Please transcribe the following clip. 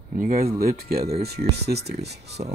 And you guys live together, so you're sisters, so.